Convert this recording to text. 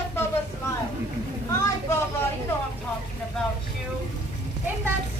Bubba smile. Hi, Bubba. You know I'm talking about you. In that